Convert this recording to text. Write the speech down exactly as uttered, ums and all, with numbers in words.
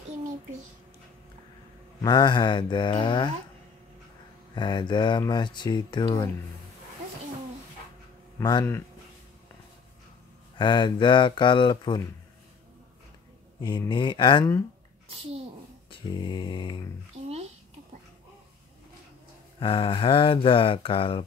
Ini bi. Ma hada? Hada masjidun. Terus ini. Man hada kalbun. Ini anjing. Ini coba. Ahada kalbun.